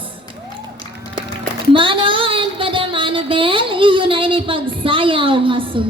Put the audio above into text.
Mano and Madam Annabel, iyo na ini pagsayaw nga.